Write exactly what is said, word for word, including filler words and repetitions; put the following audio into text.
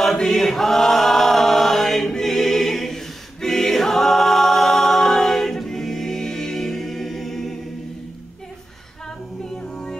Behind me, behind me. If happy.